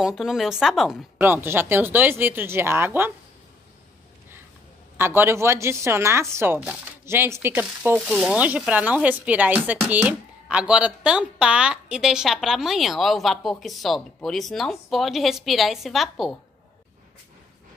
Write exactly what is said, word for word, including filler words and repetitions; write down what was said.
Ponto no meu sabão. Pronto, já tem os dois litros de água. Agora eu vou adicionar a soda. Gente, fica pouco longe para não respirar isso aqui. Agora tampar e deixar para amanhã. Olha o vapor que sobe. Por isso não pode respirar esse vapor.